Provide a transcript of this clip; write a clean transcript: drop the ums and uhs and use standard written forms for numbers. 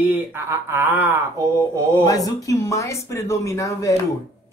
A, A, O, O. Mas o que mais predominava era o